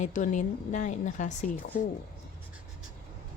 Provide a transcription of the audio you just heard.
ตัวเน้นได้นะคะ 4 คู่